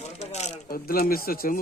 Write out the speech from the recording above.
వద్దుల miss చెంబు.